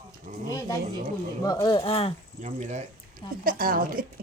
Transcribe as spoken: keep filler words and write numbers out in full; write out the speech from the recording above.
นี่ได้กี่คุณ บ่เอออ่ะ ยังไม่ได้ เอา